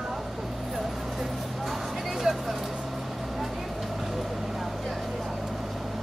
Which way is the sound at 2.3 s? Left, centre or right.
Right.